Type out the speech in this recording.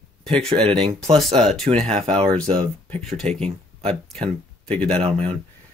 Picture editing, plus 2.5 hours of picture taking. I kind of figured that out on my own.